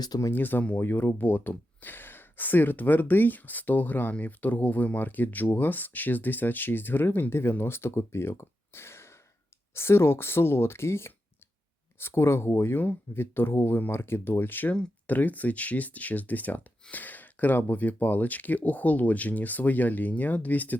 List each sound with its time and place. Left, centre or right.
0.3 s speech: left